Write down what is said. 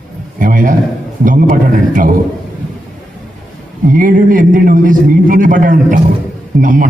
ఏమయ్యా దొంగ పడ్డాడు అంటున్నావు, 7 ఏళ్ళు 8 ఏళ్ళు వదిలేసి మీ ఇంట్లోనే పడ్డాడు అంటున్నావు, నమ్మ.